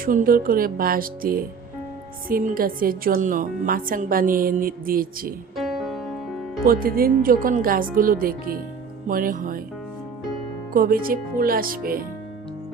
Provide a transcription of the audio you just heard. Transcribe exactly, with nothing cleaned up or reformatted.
সুন্দর করে বাঁশ দিয়ে সিম গাছের জন্য মাচাং বানিয়ে দিয়েছি। প্রতিদিন যখন গাছগুলো দেখি মনে হয় কবে যে ফুল আসবে।